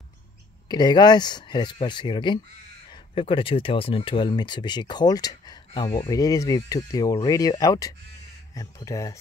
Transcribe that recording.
G'day guys, Head Experts here again. We've got a 2012 Mitsubishi Colt, and what we did is we took the old radio out and put a